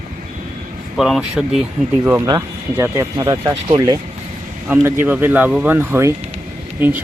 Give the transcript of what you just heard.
পরামর্শ দিব আমরা, যাতে আপনারা চাষ করলে আমরা যেভাবে লাভবান হই।